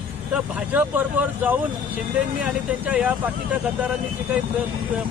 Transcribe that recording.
तर भाजपबरोबर जाऊन शिंदेंनी आणि त्यांच्या या बाकीच्या गद्दारांनी जी काही